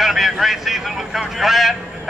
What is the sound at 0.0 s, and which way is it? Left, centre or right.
Speech, centre.